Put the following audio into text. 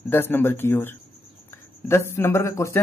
10 number की ओर। 10 number का question.